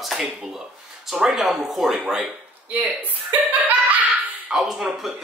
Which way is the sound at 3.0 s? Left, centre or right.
Right.